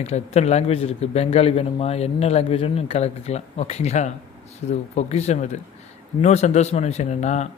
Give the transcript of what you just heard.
எத்தனை லாங்குவேஜ் இருக்குது, பெங்காலி வேணுமா, என்ன லாங்குவேஜ் வேணும்னு கலக்கிக்கலாம். ஓகேங்களா? இது பொக்கிஷம். இது இன்னொரு சந்தோஷமான விஷயம் என்னென்னா,